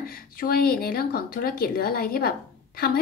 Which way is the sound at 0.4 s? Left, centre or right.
Left.